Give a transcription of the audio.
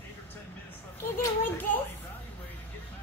Can you do this?